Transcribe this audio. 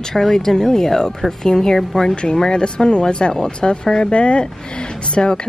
Charli D'Amelio perfume here, Born Dreamer. This one was at Ulta for a bit, so kind